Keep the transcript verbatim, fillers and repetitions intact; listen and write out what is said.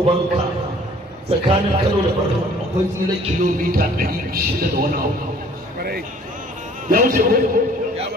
Ubanka, tsakanin Kano da Borno akwai tsirar kilomita ɗari shida da wani abu. Ya wuce ko?